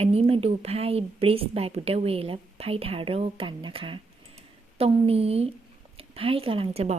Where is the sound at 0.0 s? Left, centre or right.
Right.